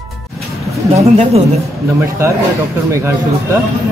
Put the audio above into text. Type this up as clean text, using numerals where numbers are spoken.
दांत में दर्द होता है। नमस्कार, मैं डॉक्टर मेघांशु गुप्ता।